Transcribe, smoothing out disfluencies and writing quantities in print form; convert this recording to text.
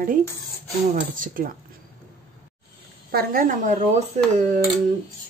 நம்ம வடிச்சுக்கலாம். பாருங்கள், நம்ம ரோஸு.